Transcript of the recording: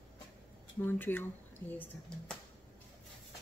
Montreal, I used that one.